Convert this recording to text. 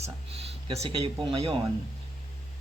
Kasi kayo po ngayon,